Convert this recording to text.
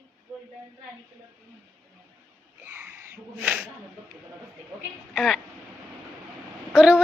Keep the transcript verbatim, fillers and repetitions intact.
Golden, राणी colour पण म्हणतो. बघू, मी घालून बघते तुला बसते, ओके. हा, करू.